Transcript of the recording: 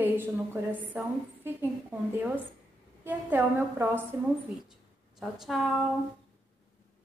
Beijo no coração, fiquem com Deus e até o meu próximo vídeo. Tchau, tchau!